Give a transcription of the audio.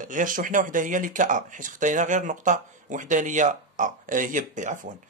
غير شحنه وحده هي اللي KA، حيت خدينا غير نقطة وحده اللي هي A، هي B عفوا.